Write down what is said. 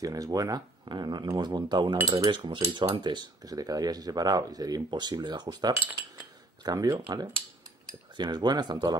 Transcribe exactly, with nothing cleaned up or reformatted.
Es buena, ¿eh? No, no hemos montado una al revés, como os he dicho antes, que se te quedaría así separado y sería imposible de ajustar el cambio, ¿vale? La separación es buena, están todas las